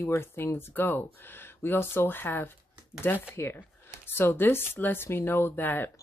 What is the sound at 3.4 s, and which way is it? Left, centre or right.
A woman's voice, left.